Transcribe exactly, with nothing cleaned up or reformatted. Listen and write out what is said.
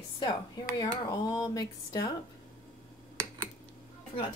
So here we are all mixed up. I forgot.